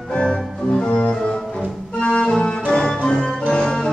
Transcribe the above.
(no speech)